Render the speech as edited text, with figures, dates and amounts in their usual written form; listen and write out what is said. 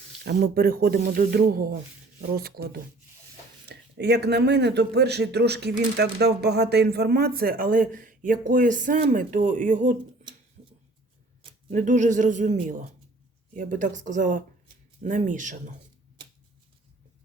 А ми переходимо до другого розкладу. Як на мене, то перший трошки він так дав багато інформації, але якої саме, то його не дуже зрозуміло. Я би так сказала, намішано.